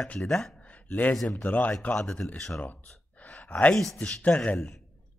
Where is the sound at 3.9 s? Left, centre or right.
Left.